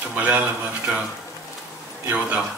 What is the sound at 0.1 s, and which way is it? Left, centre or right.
Speech, centre.